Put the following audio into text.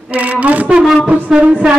Hasta mahpusların.